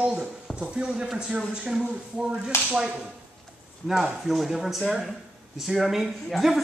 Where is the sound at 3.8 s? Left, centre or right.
Centre.